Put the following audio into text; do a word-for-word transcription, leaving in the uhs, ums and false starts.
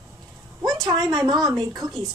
One time my mom made cookies.